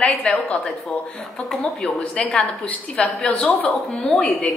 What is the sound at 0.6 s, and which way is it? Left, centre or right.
Speech, centre.